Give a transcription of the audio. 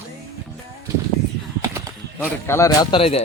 ನೋಡ್ರಿ, ಕಲರ್ ಯಾವ ಥರ ಇದೆ.